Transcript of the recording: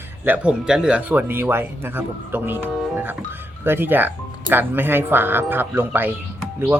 และผมจะเหลือส่วนนี้ไว้นะครับผมตรงนี้นะครับ เพื่อที่จะกันไม่ให้ฝาพับลงไป หรือว่า